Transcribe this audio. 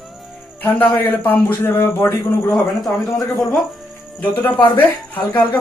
ঠান্ডা হয়ে গেলে পাম্প বসে যাবে বা বডি কোনো গ্রো হবে না। তো আমি তোমাদেরকে বলবো যতটা পারবে হালকা হালকা।